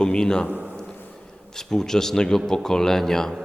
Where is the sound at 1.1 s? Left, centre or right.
Centre.